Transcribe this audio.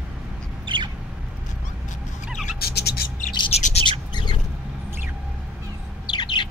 (no speech)